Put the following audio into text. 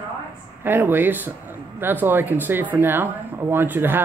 Anyways, that's all I can say for now. I want you to have